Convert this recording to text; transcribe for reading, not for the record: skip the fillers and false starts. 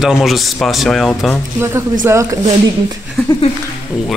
Da li može da se spasi ovaj auto, a? Gledaj kako bi izgledao da je dignut. U,